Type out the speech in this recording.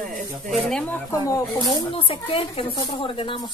Tenemos como un no sé qué que nosotros ordenamos.